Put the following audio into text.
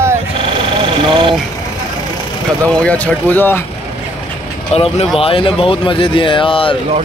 No खत्म हो गया छठ पूजा और अपने भाई ने बहुत मजे दिए हैं यार।